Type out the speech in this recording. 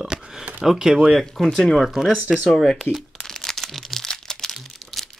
Ok, voy a continuar con este sobre aquí.